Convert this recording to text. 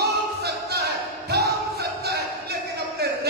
रोक सकता है, थाम सकता है, लेकिन अपने।